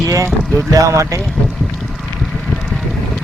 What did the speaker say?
દૂધ લેવા માટે.